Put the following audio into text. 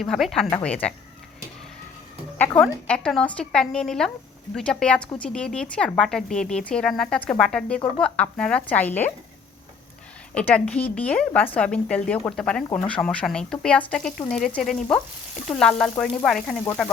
ঠান্ডা হয়ে যায়। এখন একটা ননস্টিক প্যান নিয়ে নিলাম, দুইটা পেঁয়াজ কুচি দিয়ে দিয়েছি আর বাটার দিয়ে দিয়েছি। এই রান্নাটা আজকে বাটার দিয়ে করব, আপনারা চাইলে এটা ঘি দিয়ে বা সয়াবিন তেল দিয়েও করতে পারেন, কোনো সমস্যা নেই। তো পেঁয়াজটাকে একটু নেড়ে চেড়ে নিব, একটু লাল লাল করে নিব। আর এখানে গোটা